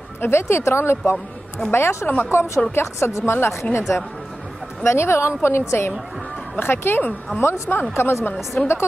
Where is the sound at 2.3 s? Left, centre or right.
Left.